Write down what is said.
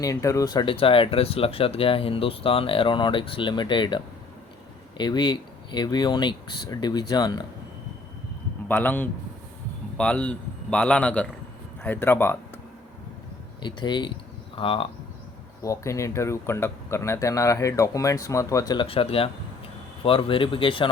इंटरव्ह्यूसाठीचा address लक्षात घ्या. Hindustan Aeronautics Limited, Avionics Division, Balanagar, Hyderabad इथे हा walk in interview conduct करण्यात येणार आहे. डॉक्युमेंट्स महत्त्वाचे लक्षात घ्या. For verification.